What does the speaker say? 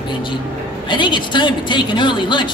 Benji. I think it's time to take an early lunch.